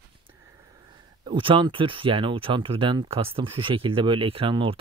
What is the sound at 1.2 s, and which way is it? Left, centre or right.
Speech, right.